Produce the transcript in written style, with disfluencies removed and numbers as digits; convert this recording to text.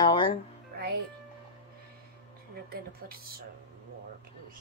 Hour. Right? And I'm gonna put some more blue.